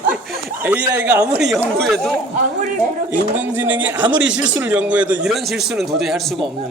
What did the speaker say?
AI가 아무리 연구해도 인공지능이 아무리 실수를 연구해도 이런 실수는 도저히 할 수가 없는.